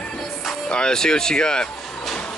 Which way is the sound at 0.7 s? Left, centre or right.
Left.